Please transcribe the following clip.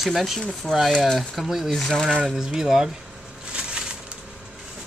To mention before I completely zone out of this vlog.